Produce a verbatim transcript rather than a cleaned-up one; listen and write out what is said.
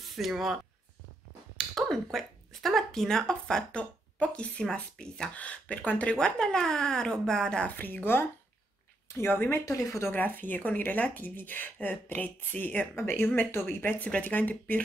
Comunque, stamattina ho fatto pochissima spesa. Per quanto riguarda la roba da frigo, io vi metto le fotografie con i relativi eh, prezzi. Eh, vabbè, io vi metto i prezzi praticamente per